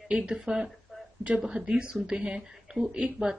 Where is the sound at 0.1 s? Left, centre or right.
Right.